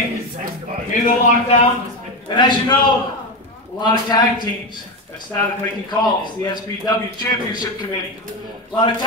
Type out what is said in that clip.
In the lockdown, and as you know, a lot of tag teams have started making calls. The SPW Championship Committee. A lot of